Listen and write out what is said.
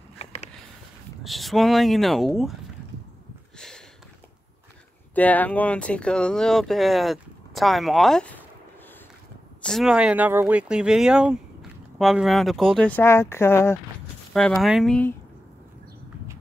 I just want to let you know that I'm going to take a little bit of time off. This is my another weekly video. Walking around the cul-de-sac right behind me.